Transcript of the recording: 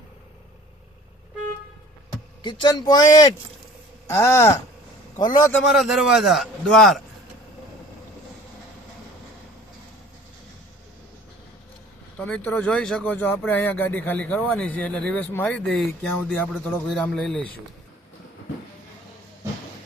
Kitchen point, હા, ખોલો તમારા દરવાજા, દ્વાર. તો મિત્રો, જોઈ શકો છો, આપણે અહીંયા ગાડી ખાલી કરવાની છે, એટલે રિવર્સ મારી દઈ. ક્યાં સુધી આપણે થોડોક વિરામ લઈ લઈશું.